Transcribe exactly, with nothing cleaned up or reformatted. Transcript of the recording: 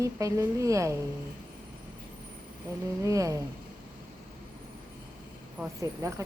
ไปเรื่อยๆ ไปเรื่อยๆ พอเสร็จแล้วก็